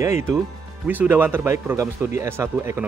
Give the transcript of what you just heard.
Yaitu wisudawan terbaik program studi S1 Ekonomi.